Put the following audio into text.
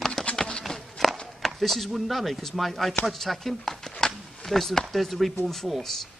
This is wooden dummy, because I tried to attack him. There's the reborn force.